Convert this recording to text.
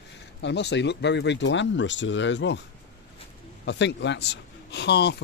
And I must say, you look very, very glamorous today as well. I think that's half